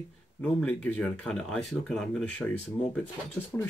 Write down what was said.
Normally it gives you a kind of icy look, and I'm going to show you some more bits, but I just want to